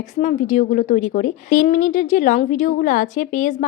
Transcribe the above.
Maximum ভিডিওগুলো তৈরি করি। 3 মিনিটের যে লং ভিডিওগুলো আছে পেজ।